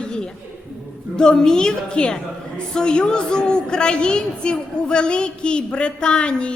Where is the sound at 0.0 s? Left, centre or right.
Centre.